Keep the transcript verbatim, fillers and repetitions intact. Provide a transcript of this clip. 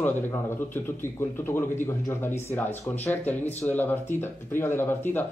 La telecronaca, tutto, tutti, tutto quello che dicono i giornalisti Rai, sconcerti all'inizio della partita, prima della partita.